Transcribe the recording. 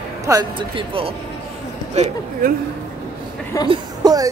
Tons of people. Wait. Like.